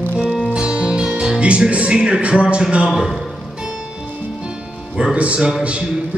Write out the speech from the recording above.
You should have seen her crunch a number. Work a sucker, she would.